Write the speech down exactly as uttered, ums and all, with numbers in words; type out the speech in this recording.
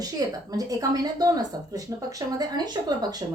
येतात. म्हणजे एका महिन्यात दोन असतात, कृष्ण पक्षामध्ये आणि शुक्ल पक्षामध्ये.